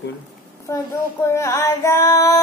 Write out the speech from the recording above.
فذوقوا العذاب.